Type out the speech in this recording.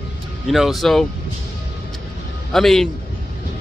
You know, so, I mean,